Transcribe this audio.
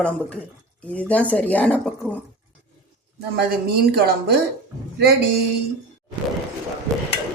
குழம்புக்கு இதுதான் சரியான பக்குவம். நமது மீன் குழம்பு ரெடி.